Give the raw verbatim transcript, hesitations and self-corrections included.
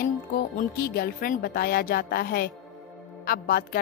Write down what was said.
को उनकी गर्लफ्रेंड बताया जाता है। अब बात कर।